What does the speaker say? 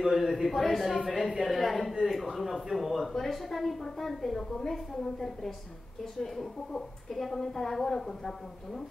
Digo, es decir, cuál es la diferencia realmente de coger una opción u otra. Por eso é tan importante no comezo non ter presa, que eso é un pouco, quería comentar agora o contrapunto, non?